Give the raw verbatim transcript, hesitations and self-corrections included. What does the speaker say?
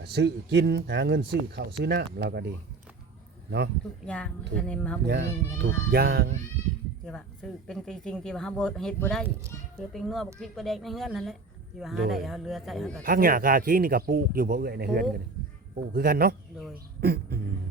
ซื้อกินหาเงินซื้อข้าวซื้อน้ำเราก็ดีเนาะ ทุกอย่าง ทุก คะแนนมาบ่ อย่าง มี ทุกอย่าง ที่ว่าซื้อเป็นสิ่งที่ว่าเฮาบ่เฮ็ดบ่ได้คือเป็นนัวบักพริกปลาแดกในเฮือนนั่นแหละที่ว่าหาได้เฮาเหลือใช้เฮาก็ ผักหญ้าคาคิงนี่ก็ปลูกอยู่บ่เอื้อยในเฮือนกันนี่ปลูกคือกันเนาะ โดย อืม